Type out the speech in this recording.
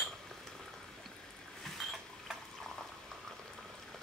(no speech)